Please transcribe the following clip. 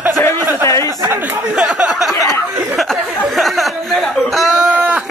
Jeremy's a terrorist.